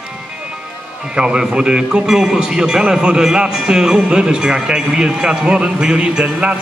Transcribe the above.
Dan gaan we voor de koplopers hier bellen voor de laatste ronde. Dus we gaan kijken wie het gaat worden voor jullie de laatste.